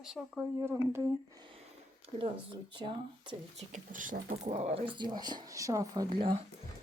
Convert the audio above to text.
Всякої ерунди. Для взуття. Це я тільки прийшла, поклала, розділась. Шафа для.